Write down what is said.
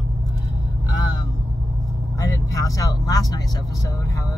I didn't pass out in last night's episode.